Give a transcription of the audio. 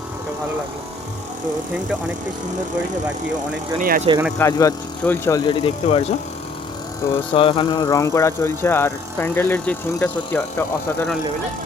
এটা ভালো লাগলো। তো থিমটা অনেকটাই সুন্দর করেছে। বাকি অনেকজনই আছে এখানে, কাজ বাজ চলছে অলরেডি দেখতে পারছো। তো সব এখানে রং করা চলছে। আর প্যান্ডেলের যে থিমটা সত্যি একটা অসাধারণ লেভেলে।